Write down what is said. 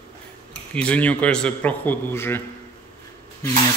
Из-за нее, кажется, прохода уже нет.